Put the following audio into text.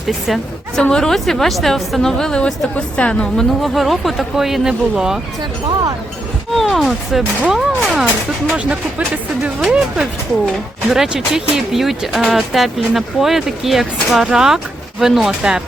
В цьому році, бачите, встановили ось таку сцену. Минулого року такої не було. Це бар. О, це бар! Тут можна купити собі випивку. До речі, в Чехії п'ють теплі напої, такі як сварак, вино тепле.